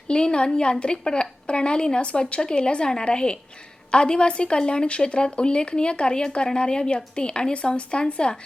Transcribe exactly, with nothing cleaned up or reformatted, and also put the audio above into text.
Linen यांत्रिक प्र प्रणालीनं स्वच्छ केलं जाणार आहे. आदिवासी कल्याण क्षेत्रात उल्लेखनीय कार्य करणाऱ्या व्यक्ती आणि संस्थांचा.